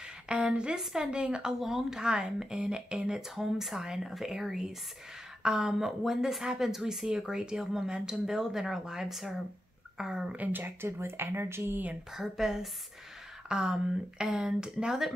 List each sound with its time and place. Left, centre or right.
0.3 s speech: right
1.6 s a woman's voice: centre
10.3 s speech: right
12.2 s a woman's voice: centre